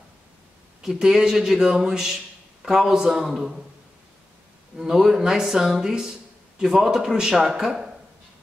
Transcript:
Que esteja, digamos, causando nas sandhis, de volta para o chakra.